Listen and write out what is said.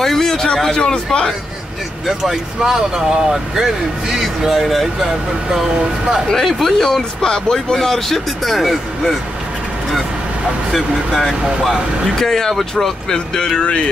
Ain't me trying to put you on the spot. That's why you smiling hard, grinning and cheesing right now. He trying to put it on the spot. I ain't putting you on the spot, boy. You supposed to know how to shift this thing. Listen, listen, listen. I've been shifting this thing for a while. You can't have a truck that's dirty red.